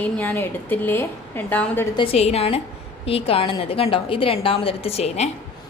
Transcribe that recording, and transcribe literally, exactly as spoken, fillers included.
ഞാൻ എടുത്തില്ലേ? രണ്ടാമതെടുത്ത ചെയിനാണ് ഈ കാണുന്നത്, കണ്ടോ? ഇത് രണ്ടാമതെടുത്ത ചെയിനേ.